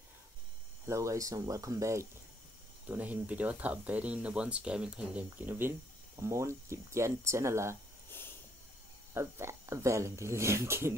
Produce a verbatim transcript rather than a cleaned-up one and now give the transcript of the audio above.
Hello guys and welcome back. Tuna hin video tha berin na bon skavin khan lem kinuvin amon kip gen channel a aveleng khan lem kin.